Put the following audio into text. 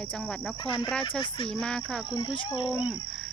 จังหวัดนครราชสีมาค่ะคุณผู้ชม